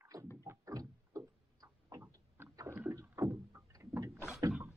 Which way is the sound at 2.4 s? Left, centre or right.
Right.